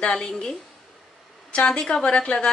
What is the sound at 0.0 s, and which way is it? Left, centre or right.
Speech, left.